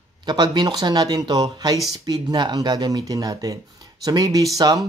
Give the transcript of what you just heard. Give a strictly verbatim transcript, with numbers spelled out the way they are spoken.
Kapag binuksan natin to, high speed na ang gagamitin natin. So maybe some